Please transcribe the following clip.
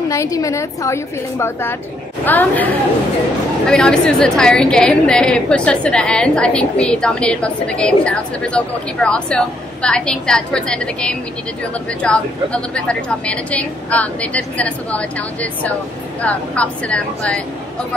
90 minutes, how are you feeling about that? I mean, obviously it was a tiring game. They pushed us to the end. I think we dominated most of the game. Shout out to the Brazil goalkeeper also. But I think that towards the end of the game, we need to do a little bit better job managing. They did present us with a lot of challenges, so props to them. But overall,